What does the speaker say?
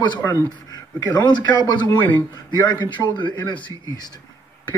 As long as the Cowboys are winning, they are in control of the NFC East.